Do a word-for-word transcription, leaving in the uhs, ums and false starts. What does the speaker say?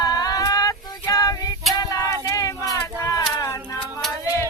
तुझ्या विठ्ठलाने माझा नामावे.